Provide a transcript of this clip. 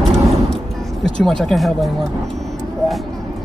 It's too much. I can't handle it anymore.